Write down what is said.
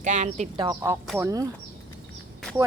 การติดดอกออกผล